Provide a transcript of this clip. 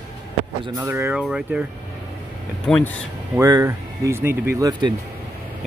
There's another arrow right there. It points where these need to be lifted.